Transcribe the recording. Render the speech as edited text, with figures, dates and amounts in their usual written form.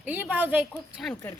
ही भावजाई खूप छान करते.